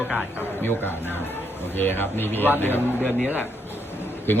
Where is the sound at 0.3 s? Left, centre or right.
Left.